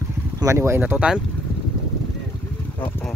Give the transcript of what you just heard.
Maniwa inatutan? Oo.